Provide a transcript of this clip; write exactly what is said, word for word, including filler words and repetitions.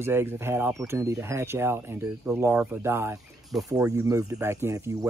Eggs have had opportunity to hatch out and to the larva die before you moved it back in. If you